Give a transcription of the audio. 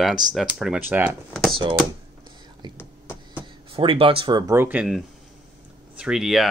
That's pretty much that. So 40 bucks for a broken 3DS.